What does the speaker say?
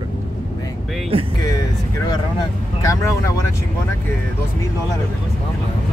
Que si quiero agarrar una cámara, una buena chingona, que $2,000.